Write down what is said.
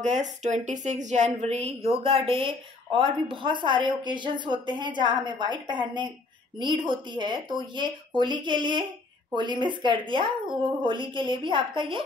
अगस्त, 26 जनवरी, yoga day और भी बहुत सारे ओकेजन्स होते हैं जहाँ हमें वाइट पहनने नीड होती है। तो ये होली के लिए, होली मिस कर दिया, वो होली के लिए भी आपका ये।